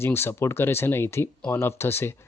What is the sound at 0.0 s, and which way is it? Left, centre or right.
Speech, left.